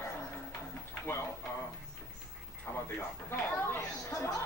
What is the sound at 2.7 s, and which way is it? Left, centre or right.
Speech, left.